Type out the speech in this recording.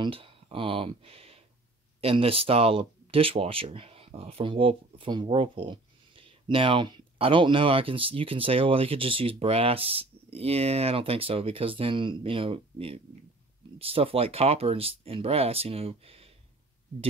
In this style of dishwasher from Whirlpool. Now, I don't know. You can say, oh, well, they could just use brass. Yeah, I don't think so, because then, you know, stuff like copper and brass, you know,